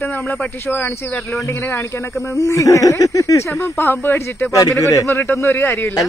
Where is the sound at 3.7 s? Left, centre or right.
Left.